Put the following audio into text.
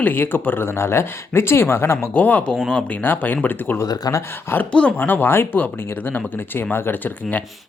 இயக்கப்படுறதுனால நிச்சயமாக நம்ம கோவா போகணும் அப்படின்னா பயன்படுத்திக் கொள்வதற்கான அற்புதமான வாய்ப்பு அப்படிங்கிறது நமக்கு நிச்சயமாக கிடச்சிருக்குங்க.